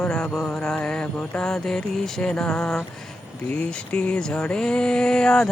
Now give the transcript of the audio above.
বরা গোটা দেরি সেনা। বৃষ্টি ঝড়ে।